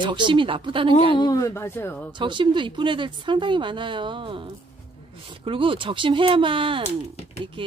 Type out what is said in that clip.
적심이 나쁘다는 게 아니고. 맞아요. 적심도 이쁜 애들 상당히 많아요. 그리고 적심해야만 이렇게.